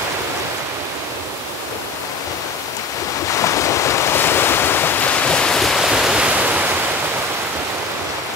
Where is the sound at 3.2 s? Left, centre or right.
Left; by 6.6 s centre.